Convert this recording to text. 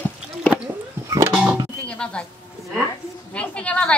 টিঙে বাজাই। টিঙে বাজাই।